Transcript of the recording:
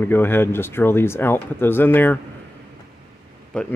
Go ahead and just drill these out, put those in there. But